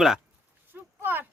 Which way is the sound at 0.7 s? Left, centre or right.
Right.